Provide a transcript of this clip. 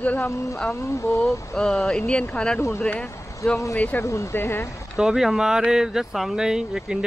हम वो इंडियन खाना ढूंढ रहे हैं जो हम हमेशा ढूंढते हैं। तो अभी हमारे जस्ट सामने ही एक इंडियन।